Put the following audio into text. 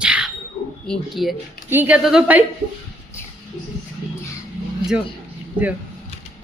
ઈ કે ઈ કહેતો તો ભાઈ, જો જો.